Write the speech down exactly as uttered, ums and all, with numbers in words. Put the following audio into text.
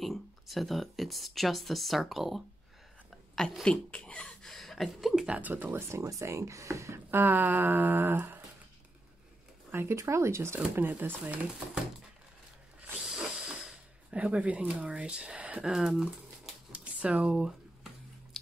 So the it's just the circle, I think. I think that's what the listing was saying. Uh, I could probably just open it this way. I hope everything's all right. Um, so